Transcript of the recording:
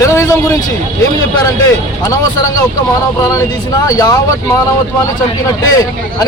Terrorism గురించి ఏమి చెప్పారంటే, అనవసరంగా ఒక్క మానవ ప్రాణాన్ని తీసినా యావత్ మానవత్వాన్ని చంపినట్టే అని.